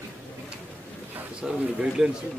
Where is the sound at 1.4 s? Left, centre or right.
Centre.